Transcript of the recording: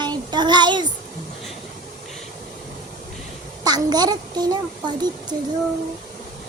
കേട്ടോ ഗൈസ്, തങ്കരത്തിനം പതിച്ചതോ.